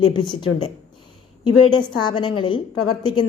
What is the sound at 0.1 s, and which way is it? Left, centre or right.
Speech, centre.